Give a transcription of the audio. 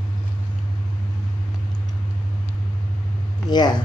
Yeah.